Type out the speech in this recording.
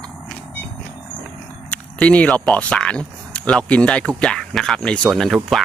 ที่นี่เราปลอดสารเรากินได้ทุกอย่างนะครับ ในสวนนันทุตฟาร์ม